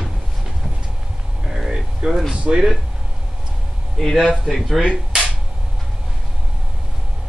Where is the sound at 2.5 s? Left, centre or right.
Right.